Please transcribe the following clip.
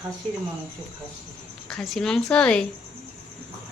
খাসির মাংস, খাসি। খাসির মাংস হবে।